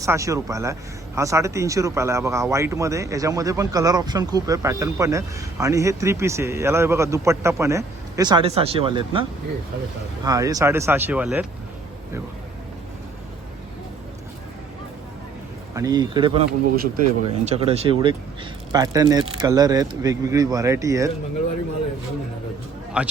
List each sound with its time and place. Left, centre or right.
0.0 s speech: centre
10.2 s speech: centre
15.7 s speech: centre
23.0 s speech: centre